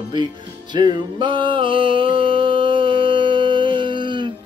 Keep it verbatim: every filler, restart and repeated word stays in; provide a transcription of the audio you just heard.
Be too much.